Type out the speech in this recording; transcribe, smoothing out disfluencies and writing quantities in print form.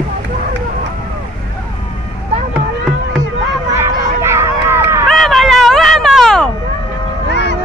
¡Vámonos, vamos!